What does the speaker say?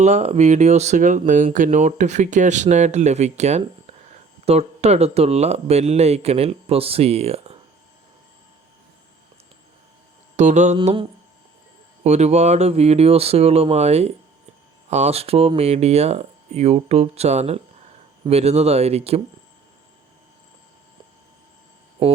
വീഡിയോസുകൾ നിങ്ങൾക്ക് നോട്ടിഫിക്കേഷനായിട്ട് ലഭിക്കാൻ തൊട്ടടുത്തുള്ള ബെല്ലൈക്കണിൽ പ്രസ് ചെയ്യുക. തുടർന്നും ഒരുപാട് വീഡിയോസുകളുമായി astro media YouTube channel വരുന്നതായിരിക്കും.